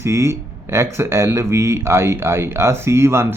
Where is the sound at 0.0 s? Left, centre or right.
Right.